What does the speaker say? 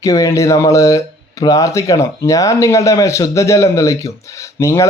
വേണ്ടി നമ്മൾ പ്രാർത്ഥിക്കണം. ഞാൻ നിങ്ങളുടെ മേൽ ശുദ്ധജലം തെളിക്കും, നിങ്ങൾ.